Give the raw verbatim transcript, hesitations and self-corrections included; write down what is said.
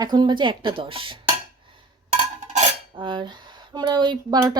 এখন বাজে একটা দশ, আর আমরা ওই বারোটা।